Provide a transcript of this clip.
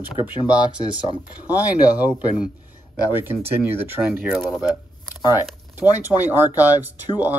Subscription boxes, so I'm kind of hoping that we continue the trend here a little bit. All right, 2020 Archives, 2